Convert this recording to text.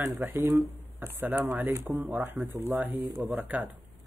الرحيم. السلام عليكم ورحمة الله وبركاته.